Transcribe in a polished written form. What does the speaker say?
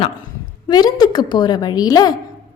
விருந்துக்கு போகிற வழியில்.